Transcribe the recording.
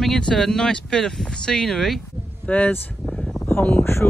Coming into a nice bit of scenery. There's Hongshu.